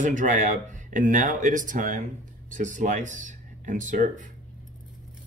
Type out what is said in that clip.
Doesn't dry out. And now it is time to slice and serve.